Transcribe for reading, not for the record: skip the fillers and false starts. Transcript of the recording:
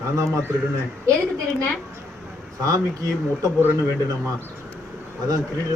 நான் தான்மா திருடுனேன். எதுக்கு திருடின? சாமிக்கு முட்டை போடுறேன்னு வேண்டுனம்மா, அதான் கிரீட.